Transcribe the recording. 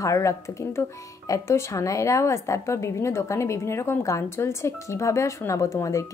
ভালো লাগতো, কিন্তু এত সানাইয়ের আওয়াজ, তারপর বিভিন্ন দোকানে বিভিন্ন রকম গান চলছে, কিভাবে আর শোনাবো তোমাদেরকে।